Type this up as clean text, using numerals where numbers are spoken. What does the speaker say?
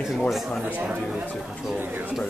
Anything more that Congress can do to control the spread?